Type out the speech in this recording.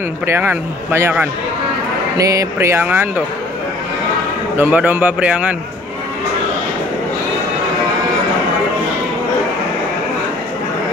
Priangan banyakan. Ini Priangan tuh. Domba-domba Priangan.